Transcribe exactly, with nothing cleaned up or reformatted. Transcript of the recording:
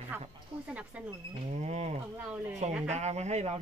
ขับผู้สนับสนุน อ๋อ ของเราเลย ส่ง นะคะ ดาวมาให้เรา